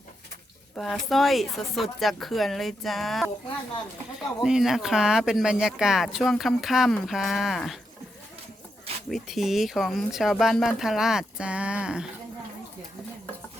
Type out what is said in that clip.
ปลาสร้อยสดๆจากเขื่อนเลยจ้า นี่นะคะเป็นบรรยากาศช่วงค่ำๆค่ะ วิถีของชาวบ้านบ้านทลาดจ้า